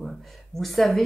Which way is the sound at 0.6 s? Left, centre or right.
Centre.